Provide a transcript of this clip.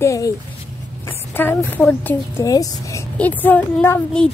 Day. It's time for do this. It's a lovely.